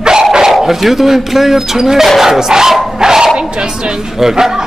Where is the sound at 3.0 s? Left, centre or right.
Right.